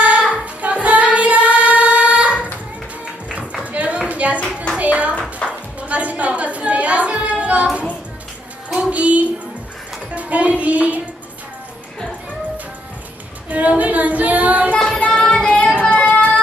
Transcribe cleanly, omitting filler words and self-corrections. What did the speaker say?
감사합니다. 여러분 야식 드세요. 맛있는 거 드세요. 맛있는 거. 고기. 고기. 여러분 안녕. 감사합니다. 내일 봐요.